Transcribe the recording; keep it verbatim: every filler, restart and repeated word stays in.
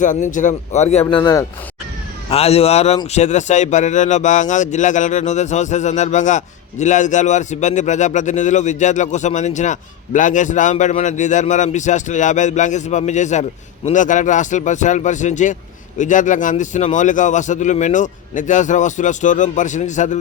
అందించడం వారికి అభినందనలు. ఆదివారం క్షేత్రస్థాయి పర్యటనలో భాగంగా జిల్లా కలెక్టర్ నూతన సంవత్సరం సందర్భంగా జిల్లా అధికారులు, వారి సిబ్బంది, ప్రజాప్రతినిధులు విద్యార్థుల కోసం అందించిన బ్లాంకెట్స్ రామాయంపేట మన D Dharmaram BC hostel యాభై ఐదు బ్లాంకెట్స్ పంపిణీ చేశారు. ముందుగా కలెక్టర్ హాస్టల్ పరిసరాలు పరిశీలించి విద్యార్థులకు అందిస్తున్న మౌలిక వసతులు, మెను, నిత్యావసర వస్తువుల స్టోర్ రూమ్ పరిశీలించి.